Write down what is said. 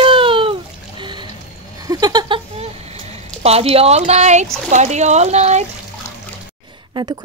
Party all night, party all night. এতক্ষণ।